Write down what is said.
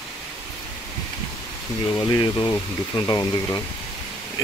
இங்கே வழி ஏதோ டிஃப்ரெண்ட்டாக வந்துக்கிறேன்.